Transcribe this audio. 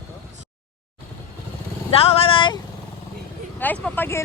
जावा, bye bye. गाईस, पप्पा गेले.